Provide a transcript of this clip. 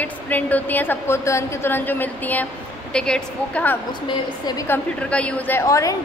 Print होती हैं सबको तुरंत के तुरंत जो मिलती हैं टिकट्स, वो कहाँ, उसमें इससे भी कंप्यूटर का यूज़ है। और इन।